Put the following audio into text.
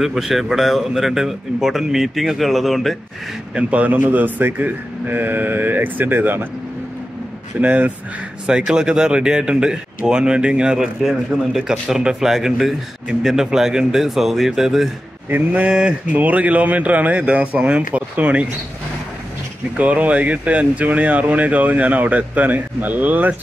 പക്ഷേ ഇവിടെ ഒന്ന് രണ്ട് ഇമ്പോർട്ടൻറ്റ് മീറ്റിംഗ് ഒക്കെ ഉള്ളതുകൊണ്ട് ഞാൻ 11 ദിവസത്തേക്ക് എക്സ്റ്റെൻഡ് ചെയ്തതാണ്. പിന്നെ സൈക്കിളൊക്കെ ഇതാ റെഡി ആയിട്ടുണ്ട്, പോകാൻ വേണ്ടി ഇങ്ങനെ റെഡിയായി നിൽക്കുന്നുണ്ട്. ഖത്തറിന്റെ ഫ്ലാഗ് ഉണ്ട്, ഇന്ത്യന്റെ ഫ്ലാഗ് ഉണ്ട്, സൗദിയുടേത്. ഇന്ന് 100 കിലോമീറ്റർ ആണ്. ഇതാ സമയം 10 മണി. മിക്കവാറും വൈകിട്ട് 5 മണി 6 മണിയൊക്കെ ആവും ഞാൻ അവിടെ എത്താൻ. നല്ല